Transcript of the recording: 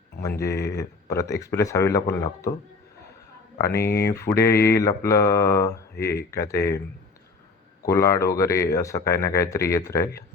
म्हणजे परत एक्सप्रेस हायवेला पण लागतो. आणि पुढे येईल आपलं हे काय ते कोलाड वगैरे, असं काही ना काहीतरी येत राहील.